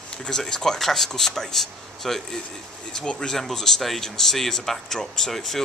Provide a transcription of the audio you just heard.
Because it's quite a classical space, so it's what resembles a stage and the sea is a backdrop, so it feels.